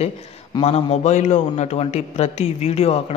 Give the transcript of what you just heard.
మన మొబైల్లో ఉన్నటువంటి ప్రతి వీడియో అక్కడ.